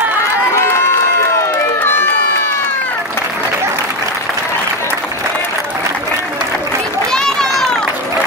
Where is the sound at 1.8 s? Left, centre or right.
Left.